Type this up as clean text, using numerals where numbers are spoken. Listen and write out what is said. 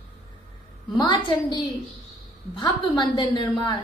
मां चंडी भव्य मंदिर निर्माण।